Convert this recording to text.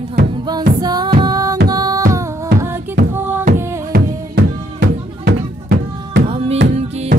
Thangvah sanga akithong e. Amin